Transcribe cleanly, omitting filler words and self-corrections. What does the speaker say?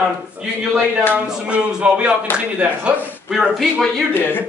You lay down some moves while we all continue that hook. We repeat what you did.